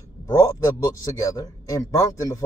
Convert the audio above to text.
Brought the books together and burnt them before.